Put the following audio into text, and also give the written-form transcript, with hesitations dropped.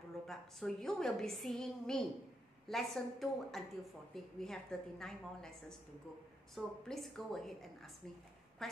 Bab. So you will be seeing me lesson 2 until 40. We have 39 more lessons to go. So please go ahead and ask me.